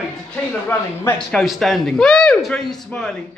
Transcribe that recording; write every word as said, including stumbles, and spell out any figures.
Tequila running, Mexico standing. Woo! Trees smiling.